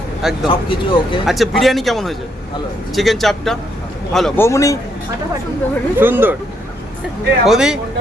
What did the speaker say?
একদম। সব কিছু ওকে। আচ্ছা, বিরিয়ানি কেমন হয়েছে? ভালো। চিকেন চাপটা ভালো। বৌমুনি সুন্দর। বৌদি?